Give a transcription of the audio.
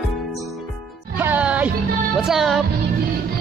Hi! What's up?